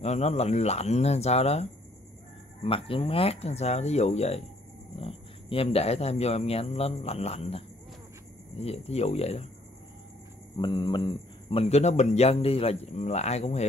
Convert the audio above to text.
Nó lạnh lạnh hay sao đó, mặt nó mát hay sao, thí dụ vậy. Đó. Như em để tay em vô em nghe nó lạnh lạnh nè, thí dụ vậy đó. Mình cứ nói bình dân đi là ai cũng hiểu.